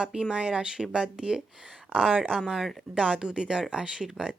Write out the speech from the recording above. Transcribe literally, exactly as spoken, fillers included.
বাপি মায়ের আশীর্বাদ দিয়ে আর আমার দাদু দিদার আশীর্বাদ।